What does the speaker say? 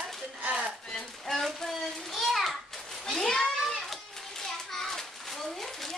Up and up and open. Yeah. We Yeah. open it when we get home. Well, yeah.